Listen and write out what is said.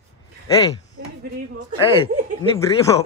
Ini Brimob. Ini Brimob.